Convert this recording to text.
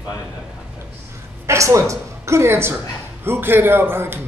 Fine in that context. Excellent. Good answer. Who could I can